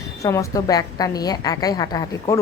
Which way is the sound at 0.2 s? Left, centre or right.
Centre.